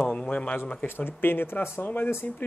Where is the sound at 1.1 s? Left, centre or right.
Left.